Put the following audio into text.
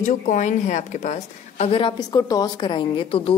जो कॉइन है आपके पास, अगर आप इसको टॉस कराएंगे तो दो